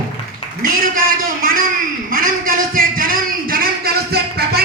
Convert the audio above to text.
మీరు కాదు, మనం. మనం కలిస్తే జనం, జనం కలిస్తే ప్రపంచం.